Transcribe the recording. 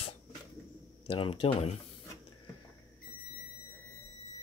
That I'm doing.